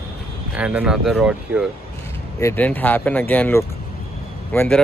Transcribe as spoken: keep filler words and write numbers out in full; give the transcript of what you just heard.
And another rod here. It didn't happen again. Look, when there are